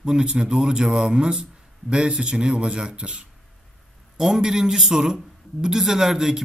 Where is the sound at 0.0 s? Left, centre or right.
Centre.